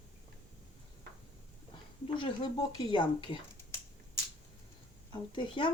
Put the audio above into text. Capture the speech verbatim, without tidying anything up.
Дуже глибокі ямки. А в тих ямках